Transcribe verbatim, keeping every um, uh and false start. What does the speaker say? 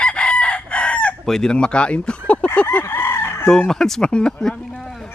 Pwede nang makain to. Two months from now. Marami na.